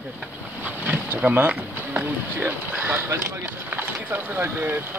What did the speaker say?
잠깐만. 지금 마지막에 수직 상승할 때.